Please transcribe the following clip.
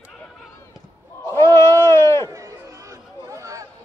Hey!